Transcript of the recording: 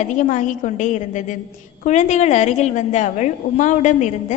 அதிகமாகிக் கொண்டே இருந்தது. குழந்தைகள் அருகில் வந்த அவள் உமாவிடம் இருந்த